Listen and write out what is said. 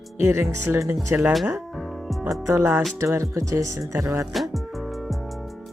ఈ రింగ్స్లో నుంచి ఇలాగా మొత్తం లాస్ట్ వరకు చేసిన తర్వాత.